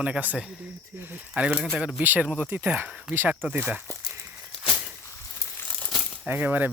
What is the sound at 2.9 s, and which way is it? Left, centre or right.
Speech, centre.